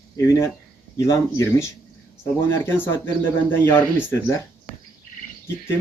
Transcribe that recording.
Evine yılan girmiş. Sabahın erken saatlerinde benden yardım istediler. Gittim.